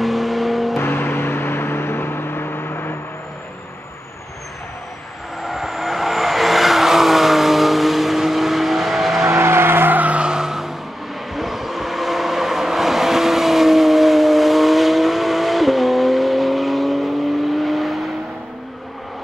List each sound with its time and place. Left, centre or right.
0.0 s vehicle: centre
0.7 s vehicle: left
2.7 s vehicle: left
5.4 s vehicle: centre
9.2 s vehicle: right
9.9 s vehicle: right; by 18.1 s centre